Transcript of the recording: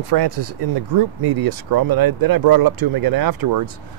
Francis in the group media scrum, and then I brought it up to him again afterwards.